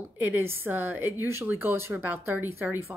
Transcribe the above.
It usually goes for about $30, $35.